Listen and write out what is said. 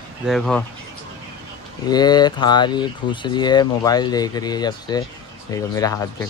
देखो ये खा रही ठूस रही है, मोबाइल देख रही है जब से। देखो मेरे हाथ देखो।